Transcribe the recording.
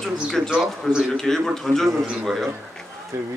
좀 붙겠죠? 그래서 이렇게 일부러 던져서 주는 거예요.